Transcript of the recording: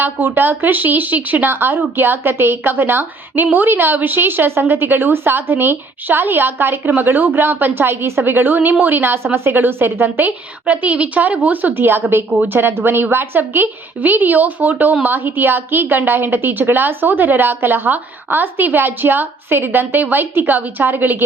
ಕೂಟ, ಕೃಷಿ, ಶಿಕ್ಷಣ, ಆರೋಗ್ಯ, ಕತೆ, ಕವನ, ನಿಮ್ಮೂರಿನ ವಿಶೇಷ ಸಂಗತಿಗಳು, ಸಾಧನೆ, ಶಾಲೆಯ ಕಾರ್ಯಕ್ರಮಗಳು, ಗ್ರಾಮ ಪಂಚಾಯಿತಿ ಸಭೆಗಳು, ನಿಮ್ಮೂರಿನ ಸಮಸ್ಯೆಗಳು ಸೇರಿದಂತೆ ಪ್ರತಿ ವಿಚಾರವೂ ಸುದ್ದಿಯಾಗಬೇಕು. ಜನಧ್ವನಿ ವಾಟ್ಸ್ಆಪ್ಗೆ ವಿಡಿಯೋ, ಫೋಟೋ, ಮಾಹಿತಿ ಹಾಕಿ. ಗಂಡ ಹೆಂಡತಿ ಜಗಳ, ಸೋದರರ ಕಲಹ, ಆಸ್ತಿ ವ್ಯಾಜ್ಯ ಸೇರಿದಂತೆ ವೈಯಕ್ತಿಕ ವಿಚಾರಗಳಿಗೆ.